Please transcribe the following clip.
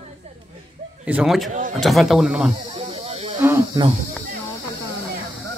Y son 8. Entonces falta uno nomás. No.